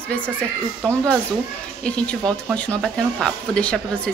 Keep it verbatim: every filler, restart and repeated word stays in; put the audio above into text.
Ver se eu acertei o tom do azul e a gente volta e continua batendo papo. Vou deixar pra vocês.